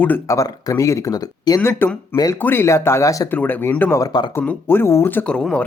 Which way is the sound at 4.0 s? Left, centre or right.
Left.